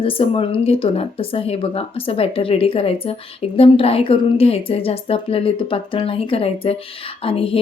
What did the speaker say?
जसं मळून घेतो ना तसं हे बघा असं बॅटर रेडी करायचं. एकदम ड्राय करून घ्यायचं आहे, जास्त आपल्याला इथं पातळ नाही करायचं आहे. आणि हे.